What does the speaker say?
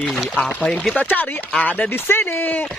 Apa yang kita cari ada di sini.